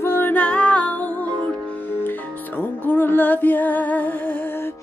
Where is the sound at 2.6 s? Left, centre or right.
Left.